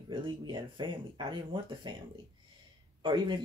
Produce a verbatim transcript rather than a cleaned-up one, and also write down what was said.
Really? We had a family. I didn't want the family. Or even if